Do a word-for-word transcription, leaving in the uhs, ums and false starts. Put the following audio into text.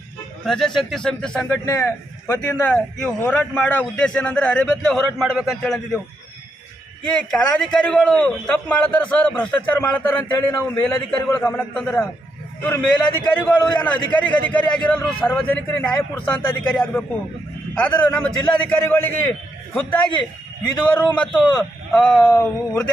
ಪ್ರಜಾಶಕ್ತಿ ಸಮಿತಿ ಸಂಘಟನೆ ವತಿಯಿಂದ ಈ ಹೋರಾಟ ಮಾಡೋ ಉದ್ದೇಶ ಏನಂದ್ರೆ, ಅರೆಬೆತ್ತಲೆ ಹೋರಾಟ ಮಾಡ್ಬೇಕಂತ ಹೇಳಿ ಅಂದಿದ್ದೆವು. ಈ ಕೆಳಾಧಿಕಾರಿಗಳು ತಪ್ಪು ಮಾಡತ್ತಾರ ಸರ್, ಭ್ರಷ್ಟಾಚಾರ ಮಾಡತ್ತಾರ ಅಂತೇಳಿ ನಾವು ಮೇಲಧಿಕಾರಿಗಳು ಗಮನಕ್ಕೆ ತಂದ್ರೆ, ಇವ್ರು ಮೇಲಧಿಕಾರಿಗಳು ಏನೋ ಅಧಿಕಾರಿಗೆ ಅಧಿಕಾರಿ ಆಗಿರಲ್ರು, ಸಾರ್ವಜನಿಕರಿಗೆ ನ್ಯಾಯ ಕೊಡ್ಸೋಂಥ ಅಧಿಕಾರಿ ಆಗಬೇಕು. ಆದ್ರೆ ನಮ್ಮ ಜಿಲ್ಲಾಧಿಕಾರಿಗಳಿಗೆ ಖುದ್ದಾಗಿ ವಿಧವರು ಮತ್ತು ಆ, ವೃದ್ಧ.